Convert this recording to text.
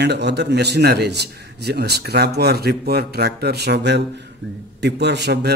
And other machineries, scraper, reaper, tractor, shovel, tipper shovel.